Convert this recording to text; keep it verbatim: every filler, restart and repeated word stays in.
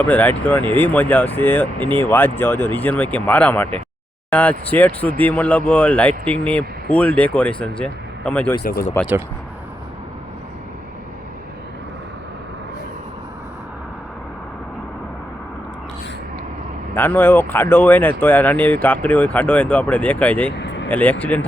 આપણે રાઈડ કરવાની એવી મજા આવશે એની વાત જવા દો. રીઝનમાં કે મારા માટે આ છેટ સુધી મતલબ લાઇટિંગની ફૂલ ડેકોરેશન છે, તમે જોઈ શકો છો પાછળ. નાનો એવો ખાડો હોય ને તો, આ નાની એવી કાંકરી હોય, ખાડો હોય તો આપણે દેખાય જાય, એટલે એક્સિડન્ટ.